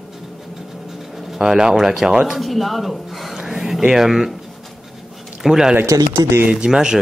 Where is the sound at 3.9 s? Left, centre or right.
Centre.